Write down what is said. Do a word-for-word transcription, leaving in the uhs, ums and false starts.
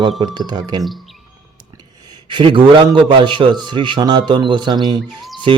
করতে থাকেন। শ্রী গৌরাঙ্গ পার্ষদ শ্রী সনাতন গোস্বামী, শ্রী।